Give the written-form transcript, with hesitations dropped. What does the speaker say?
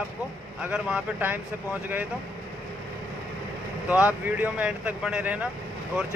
आपको, अगर वहाँ पे टाइम से पहुँच गए तो। आप वीडियो में एंड तक बने रहना और।